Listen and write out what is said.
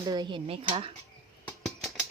เลยเห็นไหมคะ